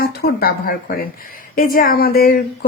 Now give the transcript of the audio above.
Cathode ব্যবহার করেন। এই যে আমাদের